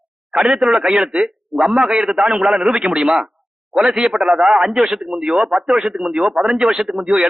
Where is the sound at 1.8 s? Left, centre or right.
Right.